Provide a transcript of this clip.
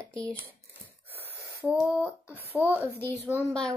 These four of these one by